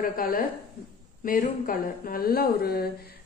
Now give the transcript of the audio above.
Colour maroon colour, நல்ல ஒரு